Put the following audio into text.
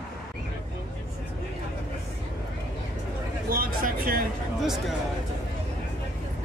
Vlogception. This guy.